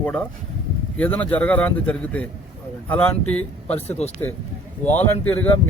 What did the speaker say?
కూడా ఏదైనా జరగరాంది జరిగితే, అలాంటి పరిస్థితి వస్తే వాలంటీర్గా.